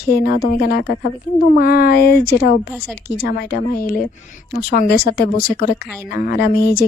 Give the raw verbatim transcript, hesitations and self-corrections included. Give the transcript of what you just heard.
খেয়ে নাও, তুমি কেন একা খাবে? কিন্তু মায়ের যেটা অভ্যাস আর কি, জামাই টামাই এলে সঙ্গে সাথে বসে করে খায় না। আর আমি এই যে।